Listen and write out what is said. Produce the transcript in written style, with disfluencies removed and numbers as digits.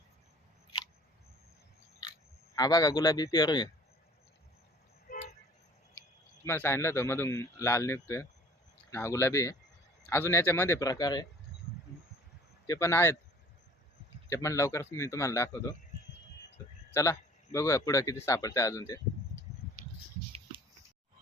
हा बघा गुलाबी पेरू आहे. तुम्हाला सांगितलं होतं मधून लाल निघतोय, हा गुलाबी आहे. अजून याच्यामध्ये प्रकार आहे, ते पण आहेत, ते पण लवकरच मी तुम्हाला दाखवतो. चला बघूया पुढं किती सापडते अजून ते.